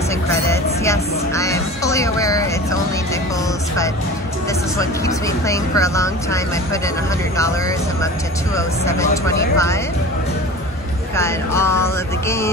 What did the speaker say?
And credits. Yes, I am fully aware it's only nickels, but this is what keeps me playing for a long time. I put in $100. I'm up to $207.25. Got all of the games.